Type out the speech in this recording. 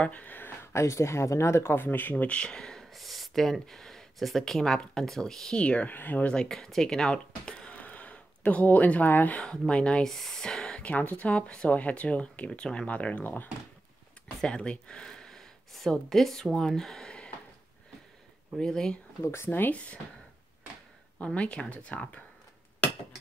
I used to have another coffee machine which just like came up until here. It was like taking out the whole entire my nice countertop, so I had to give it to my mother-in-law, sadly. So this one really looks nice on my countertop.